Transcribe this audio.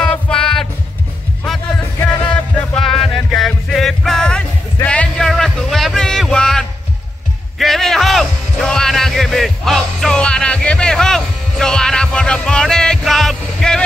Fun. But the get up the fun and games he play. It's dangerous to everyone. Give me hope, Joanna, give me hope, Joanna, give me hope, Joanna for the morning come. Give me.